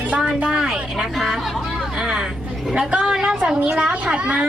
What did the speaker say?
บ้านได้นะคะ แล้วก็นอกจากนี้แล้วถัดมา